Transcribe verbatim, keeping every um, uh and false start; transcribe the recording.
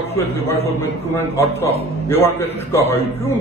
Եւ այսօր մենք չունենք Արցախ եւ այնտեղ չկա հայություն։